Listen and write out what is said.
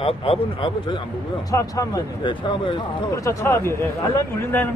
압은 저희 안 보고요. 차압만요. 네, 차압에 그렇죠, 차압이요. 예, 알람이 울린다는.